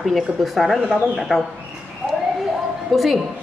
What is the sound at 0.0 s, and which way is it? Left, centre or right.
A woman's voice, centre.